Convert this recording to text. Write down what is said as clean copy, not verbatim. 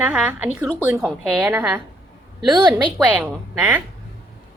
นะคะ อันนี้คือลูกปืนของแท้นะคะ ลื่นไม่แกว่งนะ